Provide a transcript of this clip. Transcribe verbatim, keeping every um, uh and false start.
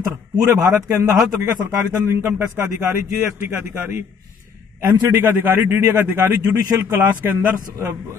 पूरे भारत के अंदर हर तरह का सरकारी तंत्र, इनकम टैक्स का अधिकारी, G S T का अधिकारी, M C D का अधिकारी, D D A का अधिकारी, जुडिशियल क्लास के अंदर।